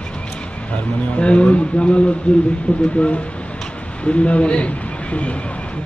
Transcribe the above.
Harmonium. তাই ওই জামাল অর্জুন বৃক্ষ দুটো বৃন্দাবনে।